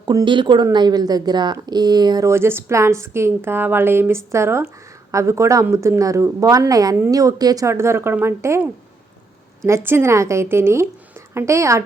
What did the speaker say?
కుండీలు కూడా ఉన్నాయి వీళ్ళ దగ్గర. ఈ రోజెస్ ప్లాంట్స్కి ఇంకా వాళ్ళు ఏమి ఇస్తారో అవి కూడా అమ్ముతున్నారు. బాగున్నాయి అన్నీ ఒకే చోట దొరకడం అంటే నచ్చింది నాకైతేని. అంటే.